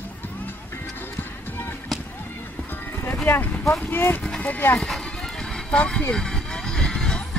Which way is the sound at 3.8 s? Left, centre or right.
Left.